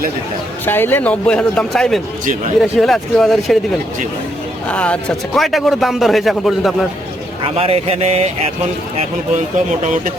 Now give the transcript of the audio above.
চাইলে 90,000 দাম চাইবেন? জি ভাই। 82 হলে আজকের বাজারে ছেড়ে দিবেন? জি ভাই। আচ্ছা আচ্ছা, কয়টা করে দাম দর হয়েছে এখন পর্যন্ত আপনার? আমার এখানে এখন পর্যন্ত মোটামুটি।